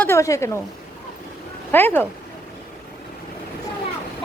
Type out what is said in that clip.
বসে কেন? হয়ে গেছো?